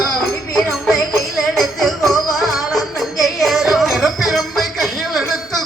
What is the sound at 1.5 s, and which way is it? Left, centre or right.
Music, centre.